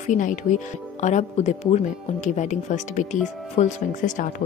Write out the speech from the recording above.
Night हुई और अब उदयपुर में उनकी wedding festivities full swing से स्टार्ट हो।